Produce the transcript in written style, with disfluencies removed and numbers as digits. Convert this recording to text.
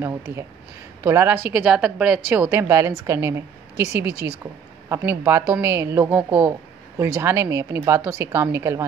में होती है। तुला राशि के जातक बड़े अच्छे होते हैं बैलेंस करने में, किसी भी चीज़ को, अपनी बातों में लोगों को उलझाने में, अपनी बातों से काम निकलवाने।